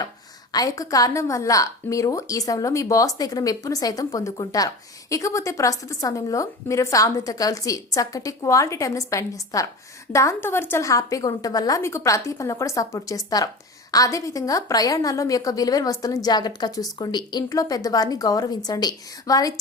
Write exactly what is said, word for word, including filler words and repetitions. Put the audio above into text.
ఆ యొక్క కారణం వల్ల మీరు ఈ సమయంలో మీ బాస్ దగ్గర మెప్పును సైతం పొందుకుంటారు. ఇకపోతే ప్రస్తుత సమయంలో మీరు ఫ్యామిలీతో కలిసి చక్కటి క్వాలిటీ టైంని స్పెండ్ చేస్తారు. దాంతో వారు చాలా హ్యాపీగా ఉండటం వల్ల మీకు ప్రతి పనిలో కూడా సపోర్ట్ చేస్తారు. అదేవిధంగా ప్రయాణాల్లో మీ యొక్క విలువైన వస్తువులను జాగ్రత్తగా చూసుకోండి. ఇంట్లో పెద్దవారిని గౌరవించండి. వారి.